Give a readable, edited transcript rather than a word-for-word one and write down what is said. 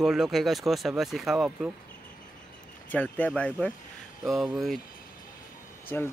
लोग कहेगा इसको सबक सिखाओ आप लोग। चलते हैं बाय बाय। तो अब चल।